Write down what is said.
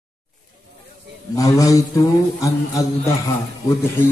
Nawaitu an azbaha.